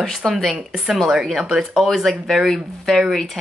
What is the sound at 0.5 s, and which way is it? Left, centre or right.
Speech, centre.